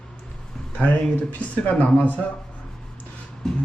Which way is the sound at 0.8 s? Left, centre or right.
Left.